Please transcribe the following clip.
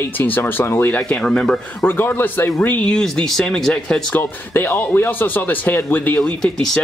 18 SummerSlam Elite. I can't remember. Regardless, they reused the same exact head sculpt. We also saw this head with the Elite 57